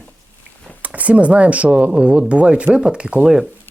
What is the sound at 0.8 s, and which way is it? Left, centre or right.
Speech, right.